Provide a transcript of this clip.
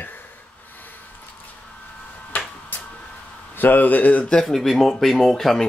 So there'll definitely be more coming.